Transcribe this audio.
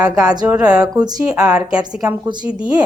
গাজর কুচি আর ক্যাপসিকাম কুচি দিয়ে।